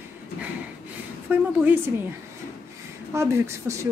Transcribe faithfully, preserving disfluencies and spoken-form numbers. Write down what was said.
Foi uma burrice minha. Óbvio que se fosse